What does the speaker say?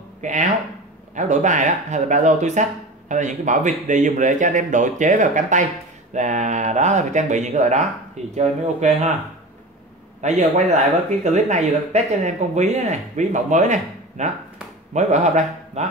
cái áo áo đổi bài đó, hay là ba lô túi xách, hay là những cái mỏ vịt để dùng để cho anh em độ chế vào cánh tay, là đó là phải trang bị những cái loại đó thì chơi mới ok ha. Bây giờ quay lại với cái clip này, giờ test cho anh em con ví này, ví mẫu mới này đó, mới mở hộp đây đó.